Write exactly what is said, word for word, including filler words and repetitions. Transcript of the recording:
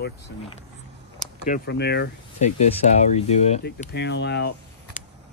Looks and go from there. Take this out, redo it. Take the panel out.